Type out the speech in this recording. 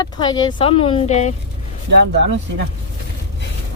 Thôi thì xóa môn đi. Dạ, đã nó xí nè.